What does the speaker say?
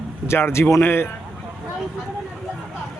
যার জীবনে।